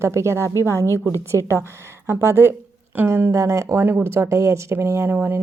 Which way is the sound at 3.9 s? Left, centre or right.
Right.